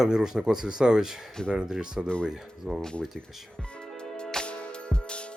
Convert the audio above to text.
Мірошник Василь Савич, Віталій Андрійович Садовий. З вами були тільки що.